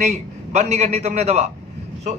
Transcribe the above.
नहीं, बंद नहीं करनी तुमने दवा। सो।